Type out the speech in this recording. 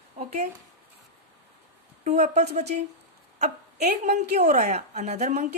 Okay, 2 apples बचे। अब एक मंकी और आया, अनदर मंकी।